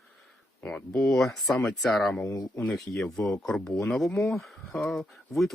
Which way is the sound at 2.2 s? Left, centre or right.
Left.